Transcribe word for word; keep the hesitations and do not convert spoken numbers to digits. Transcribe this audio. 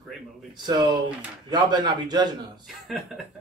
Great movie. So y'all better not be judging us.